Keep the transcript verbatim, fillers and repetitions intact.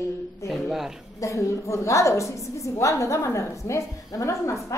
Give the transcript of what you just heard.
Del bar. Del juzgado, és, és, és igual, no demanes res més, demanes un espai.